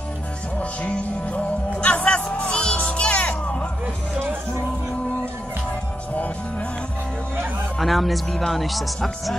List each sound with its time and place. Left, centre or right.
0.6 s music: left
7.8 s speech: centre